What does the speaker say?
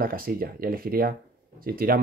casilla y elegiría, si tiramos.